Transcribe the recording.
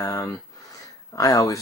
I always